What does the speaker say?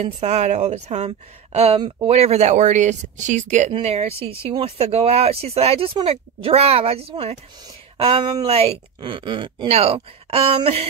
Inside all the time. Whatever that word is, she's getting there. She wants to go out. She's like, I just want to drive. I just want to. I'm like, no.